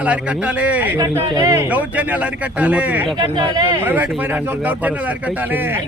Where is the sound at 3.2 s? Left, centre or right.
Centre.